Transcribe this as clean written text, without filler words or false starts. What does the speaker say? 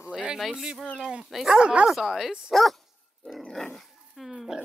Nice, leave her alone. Nice small size.